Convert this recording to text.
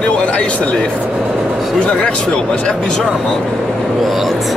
Sneeuw en ijs er ligt. Hoe is naar rechts filmen? Dat is echt bizar, man. Wat?